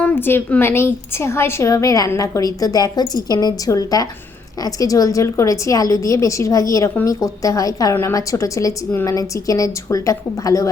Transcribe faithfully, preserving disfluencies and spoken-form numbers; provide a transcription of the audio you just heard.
যে মানে ইচ্ছে হয় সেভাবে রান্না করি। তো দেখো চিকেনের ঝোলটা আজকে ঝোল ঝোল করেছি আলু দিয়ে, বেশিরভাগই এরকমই করতে হয়, কারণ আমার ছোটো ছেলে মানে চিকেনের ঝোলটা খুব ভালোবাসে।